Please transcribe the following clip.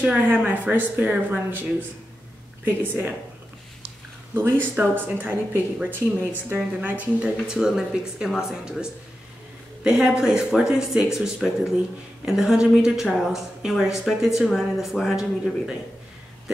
Sure I had my first pair of running shoes, Pickett said. Louise Stokes and Tidye Pickett were teammates during the 1932 Olympics in Los Angeles. They had placed fourth and sixth, respectively, in the 100-meter trials and were expected to run in the 400-meter relay. The